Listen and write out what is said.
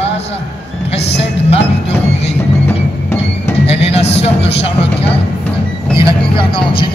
Précède Marie de Hongrie. Elle est la sœur de Charles Quint et la gouvernante.